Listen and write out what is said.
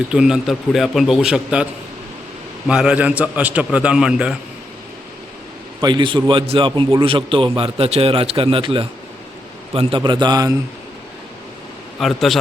तिथून नंतर पुढे आपण बघू शकतात महाराजांचं अष्टप्रधान मंडळ. पहिली सुरुवात जर आपण बोलू शकतो भारताच्या राजकारणातलं पंतप्रधान, अर्थशास्त्र.